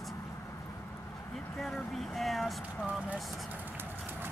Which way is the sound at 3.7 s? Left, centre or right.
Right.